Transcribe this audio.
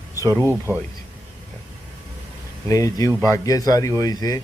સ્વરૂપ હોય છે ને એ જીવ ભાગ્યશાળી હોય છે.